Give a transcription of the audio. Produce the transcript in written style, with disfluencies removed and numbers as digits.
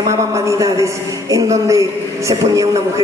Llamaban vanidades, en donde se ponía una mujer.